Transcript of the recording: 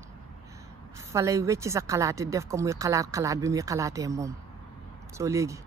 Fa lay wecci sa xalaati def ko muy xalaat xalaat bi muy xalaatee moom. Soo léegi.